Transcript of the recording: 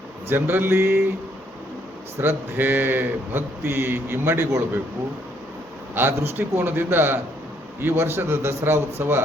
ಜನರಲ್ಲಿ ಶ್ರದ್ಧೆ ಭಕ್ತಿ ಇಮ್ಮಡಿಗೊಳ್ಳಬೇಕು. ಆ ದೃಷ್ಟಿಕೋನದಿಂದ ಈ ವರ್ಷದ ದಸರಾ ಉತ್ಸವ.